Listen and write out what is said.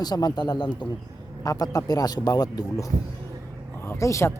Samantala lang tong apat na piraso bawat dulo. Okay, shout.